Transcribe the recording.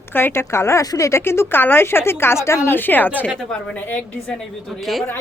এটা কালার, আসলে এটা কিন্তু কালারের সাথে কাজটা মিশে আছে। দেখাতে পারবে না এক ডিজাইনের ভিতরে। আবার।